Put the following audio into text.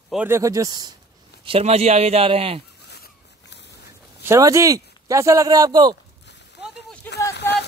और देखो जो शर्मा जी आगे जा रहे हैं। शर्मा जी कैसा लग रहा है आपको? बहुत ही मुश्किल रास्ता है।